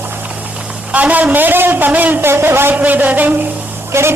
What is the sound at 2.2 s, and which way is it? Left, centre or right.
Speech, right.